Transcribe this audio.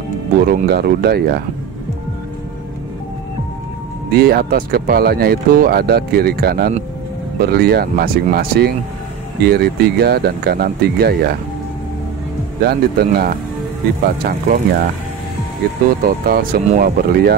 burung Garuda ya. Di atas kepalanya itu ada kiri kanan berlian masing-masing, kiri 3 dan kanan 3 ya. Dan di tengah pipa cangklongnya itu total semua berlian.